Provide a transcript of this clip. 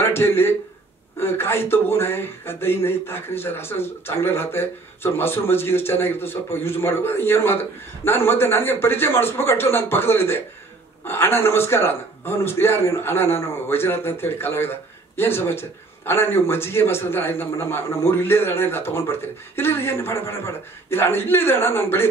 ಮರಾಠಿಯಲ್ಲಿ ಕಾಯಿ ತಗೋ नाही का दही नाही ताकरी जर असं चांगलं राहतंय, ಸ್ವಲ್ಪ ಮೊಸರು ಮಜ್ಜಿಗೆ ಚೆನ್ನಾಗಿರ್ತದೆ, ಸ್ವಲ್ಪ ಯೂಸ್ ಮಾಡಬೇಕು. ಏನು ಮಾತು ನಾನು ಮತ್ತೆ ನನಗೆ ಪರಿಚಯ ಮಾಡಿಸ್ಬೇಕು ಅಷ್ಟು ನಾನು ಪಕ್ಕದಲ್ಲಿದ್ದೆ. ಅಣ್ಣ ನಮಸ್ಕಾರ ಅಣ್ಣ. ಹಾಂ ನಮಸ್ಕಾರ, ಯಾರು ನೀನು? ಅಣ್ಣ ನಾನು ವೈಜನಾಥ್ ಅಂತ ಹೇಳಿ ಕಲಾವಿದ. ಏನು ಸಮಾಚಾರ ಅಣ್ಣ? ನೀವು ಮಜ್ಜಿಗೆ ಮೊಸರು ಅಂದ್ರೆ ನಮ್ಮ ನಮ್ಮ ನಮ್ಮ ಊರು ಇಲ್ಲೇ ಇದೆ ಅಣ್ಣ, ನಾನು ತೊಗೊಂಡು ಬರ್ತೀನಿ. ಇಲ್ಲ ಇಲ್ಲ ಏನು ಬೇಡ ಬೇಡ ಬೇಡ, ಇಲ್ಲ ಅಣ್ಣ ಇಲ್ಲೇ ಇದೆ ಅಣ್ಣ, ನಾನು ಬೆಳಿಗ್ಗೆ.